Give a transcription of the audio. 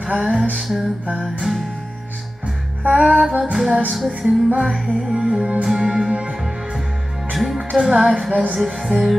Passerbys have a glass within my hand. Drink to life as if there